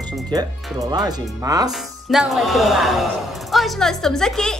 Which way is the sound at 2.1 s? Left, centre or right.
Centre.